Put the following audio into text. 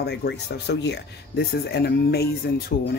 All that great stuff. So yeah, this is an amazing tool. And